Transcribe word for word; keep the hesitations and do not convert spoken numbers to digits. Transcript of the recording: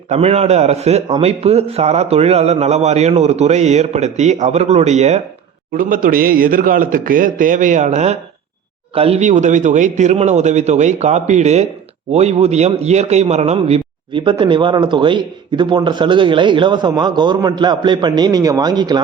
தமிழ்நாடு அரசு அமைப்பு சாரா தொழிலாளர் நல வாரியம்னு ஒரு துறையை ஏற்படுத்தி அவர்களுடைய குடும்பத்துடைய எதிர்காலத்துக்கு தேவையான கல்வி உதவித்தொகை, திருமண உதவித்தொகை, காப்பீடு, ஓய்வூதியம், இயற்கை மரணம், விபத்து நிவாரணத் தொகை, இது போன்ற சலுகைகளை இலவசமாக கவர்மெண்ட்டில் அப்ளை பண்ணி நீங்கள் வாங்கிக்கலாம்.